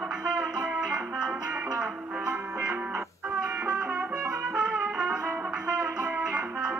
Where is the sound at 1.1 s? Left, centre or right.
Centre.